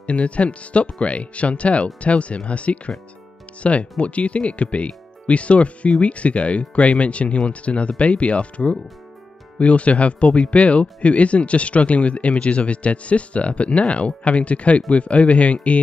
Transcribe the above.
In an attempt to stop Gray, Chantel tells him her secret. So, what do you think it could be? We saw a few weeks ago, Gray mentioned he wanted another baby after all. We also have Bobby Beale, who isn't just struggling with images of his dead sister, but now having to cope with overhearing